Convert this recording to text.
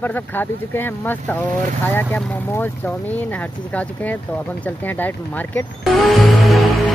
पर सब खा पी चुके हैं मस्त, और खाया क्या मोमोज चाउमीन हर चीज़ खा चुके हैं। तो अब हम चलते हैं डायरेक्ट मार्केट।